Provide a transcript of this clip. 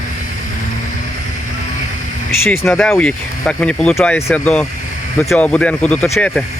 6 на 9, так мені виходить до цього будинку доточити.